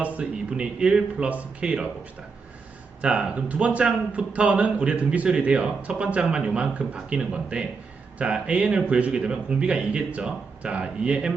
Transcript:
2분의 1 플러스 k라고 봅시다. 자, 그럼 두 번째 항부터는 우리의 등비수열이 돼요. 첫 번째 항만 요만큼 바뀌는 건데, 자, an을 구해주게 되면 공비가 2겠죠. 자, 2의 n.